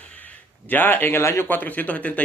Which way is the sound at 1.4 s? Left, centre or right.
Left.